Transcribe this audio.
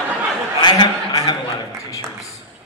I have a lot of t-shirts.